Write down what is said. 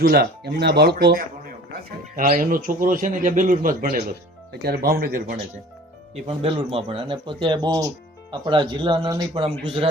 ઝુલા એમના બાળકો, હા, એમનો છોકરો છે ને ત્યાં બેલુરમાં જ ભણેલો છે, અત્યારે ભાવનગર ભણે છે, એ પણ બેલુરમાં ભણે અને પોતે બહુ આપણા જિલ્લાના નહીં પણ આમ ગુજરાત.